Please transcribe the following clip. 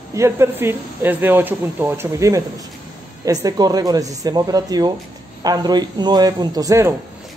Y el perfil es de 8.8 milímetros. Este corre con el sistema operativo Android 9.0.